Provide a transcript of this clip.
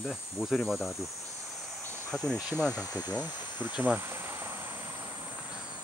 모서리마다 아주 파손이 심한 상태죠. 그렇지만.